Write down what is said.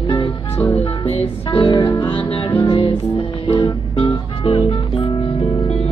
Little Mr. Anarchist.